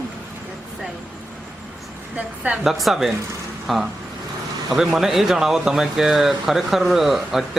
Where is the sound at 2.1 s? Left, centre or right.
Centre.